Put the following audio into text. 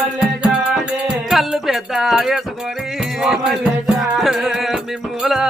కళ్ళు పెద్ద వేసుకొని మిమ్ముల.